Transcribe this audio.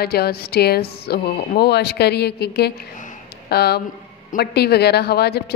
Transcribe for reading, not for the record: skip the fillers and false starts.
और स्टेयर्स वो वॉश करिए, क्योंकि मट्टी वगैरह हवा जब।